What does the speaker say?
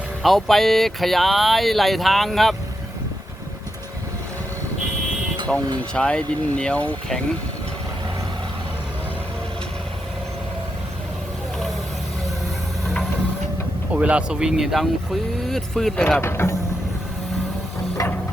เอาไปขยายไหลทางครับ ต้องใช้ดินเหนียวแข็ง โอ้เวลาสวิงนี่ดังฟืดฟืดเลยครับ